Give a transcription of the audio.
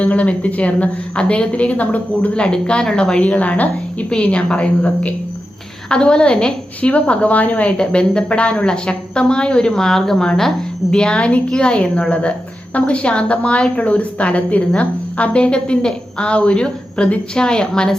എത്തിച്ചേർന്ന് അദ്ദേഹത്തിലേക്ക് നമ്മൾ കൂടുതൽ അടുക്കാനുള്ള വഴികളാണ് ഇപ്പോൾ ഈ ഞാൻ പറയുന്നതൊക്കെ. അതുപോലെ തന്നെ ശിവഭഗവാനുമായിട്ട് ബന്ധപ്പെടാനുള്ള ശക്തമായ ഒരു മാർഗമാണ് ധ്യാനിക്കുക എന്നുള്ളത്. നമുക്ക് ശാന്തമായിട്ടുള്ള ഒരു സ്ഥലത്തിരുന്ന് അദ്ദേഹത്തിന്റെ ആ ഒരു പ്രതിച്ഛായ മനസ്സിൽ